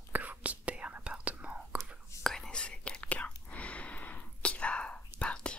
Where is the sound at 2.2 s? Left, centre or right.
Centre.